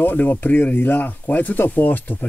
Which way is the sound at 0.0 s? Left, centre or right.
Left.